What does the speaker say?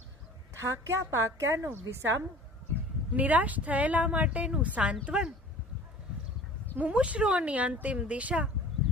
થાક્યા પાક્યાનો વિસામો, નિરાશ થયેલા માટેનું સાંત્વન, મુમુક્ષુઓની અંતિમ દિશા.